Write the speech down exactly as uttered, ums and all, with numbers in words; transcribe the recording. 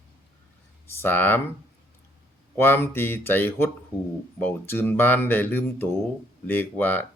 สาม ความตีใจหดหู่เบาจืนบานและลืมโต เรียกว่า